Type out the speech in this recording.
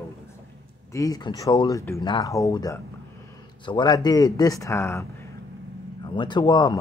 These controllers do not hold up. So what I did this time, I went to Walmart.